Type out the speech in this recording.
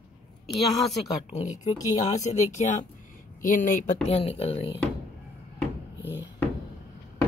यहाँ से काटूंगी, क्योंकि यहाँ से देखिए आप ये नई पत्तियां निकल रही हैं। ये।